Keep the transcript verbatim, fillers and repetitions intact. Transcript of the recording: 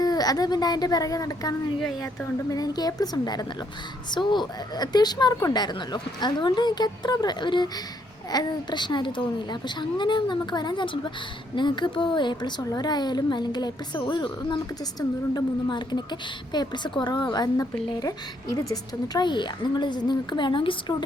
അത് പിന്നെ അതിന്റെ പിറകെ നടക്കാനൊന്നും എനിക്ക് വയ്യാത്തതുകൊണ്ടും പിന്നെ എനിക്ക് എ പ്ലസ് ഉണ്ടായിരുന്നല്ലോ, സോ അത്യാവശ്യം മാർക്കുണ്ടായിരുന്നല്ലോ, അതുകൊണ്ട് എനിക്ക് അത്ര ഒരു അത് പ്രശ്നമായിട്ട് തോന്നിയില്ല. പക്ഷെ അങ്ങനെ നമുക്ക് വരാൻ ചാൻസ് ഉണ്ട്. ഇപ്പോൾ നിങ്ങൾക്കിപ്പോൾ എ പ്ലസ് ഉള്ളവരായാലും അല്ലെങ്കിൽ എ പ്ലസ് ഒരു നമുക്ക് ജസ്റ്റ് ഒന്നോ രണ്ടോ മൂന്നോ മാർക്കിനൊക്കെ ഇപ്പോൾ എ പ്ലസ് കുറവ് വന്ന പിള്ളേർ ഇത് ജസ്റ്റ് ഒന്ന് ട്രൈ ചെയ്യുക. നിങ്ങൾ നിങ്ങൾക്ക് വേണമെങ്കിൽ സ്ക്രൂട്ടിനി.